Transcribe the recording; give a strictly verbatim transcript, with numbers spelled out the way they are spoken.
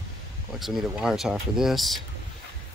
Looks we need a wire tie for this.